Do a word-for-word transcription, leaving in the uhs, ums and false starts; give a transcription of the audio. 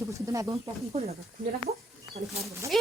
শুদ্ধ না একদম ই করে রাখবো, খুলে রাখবো, তাহলে খাওয়া।